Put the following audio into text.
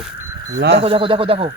দেখো দেখো দেখো দেখো।